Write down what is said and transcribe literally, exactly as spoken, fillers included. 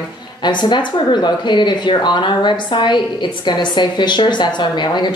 Um, so that's where we're located. If you're on our website, it's gonna say Fishers. That's our mailing address.